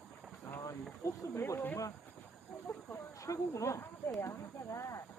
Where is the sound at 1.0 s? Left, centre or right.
Left.